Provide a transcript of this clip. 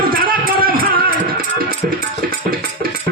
যারা করে ভাই।